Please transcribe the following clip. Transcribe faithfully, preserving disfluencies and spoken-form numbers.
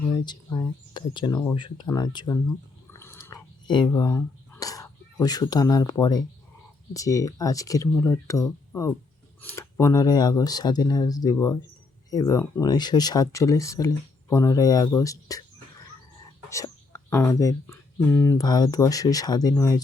হয়েছে মায়ের, তার জন্য ওষুধ আনার জন্য। এবং ওষুধ আনার পরে যে আজকের মূলত পনেরোই আগস্ট স্বাধীনতা দিবস এবং উনিশশো সাতচল্লিশ সালে পনেরোই আগস্ট আমাদের ভারতবর্ষ স্বাধীন হয়েছে।